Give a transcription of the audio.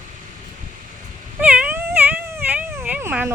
Manok.